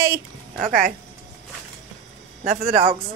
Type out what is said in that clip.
Okay. Enough of the dogs.